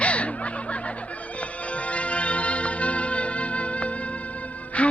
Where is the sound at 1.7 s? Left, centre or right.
Left.